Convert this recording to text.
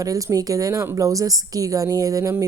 Else మీకు ఏదైనా బ్లౌజెస్కి కానీ ఏదైనా మీ.